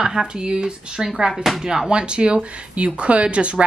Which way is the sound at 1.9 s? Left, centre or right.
Right.